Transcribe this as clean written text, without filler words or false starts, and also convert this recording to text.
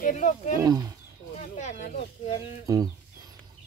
เป็นลูกขึ้น แป้งนะลูกขึ้น